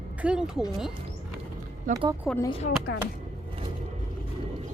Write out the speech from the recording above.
ครึ่งถุง แล้วก็คนให้เข้ากัน